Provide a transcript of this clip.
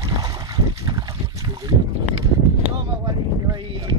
Toma, Guariño, aí.